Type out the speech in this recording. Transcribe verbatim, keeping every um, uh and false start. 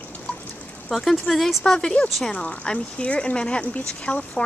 Welcome to the Day Spa Video Channel. I'm here in Manhattan Beach, California.